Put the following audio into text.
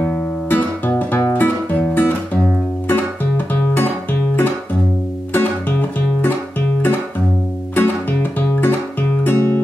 (no speech)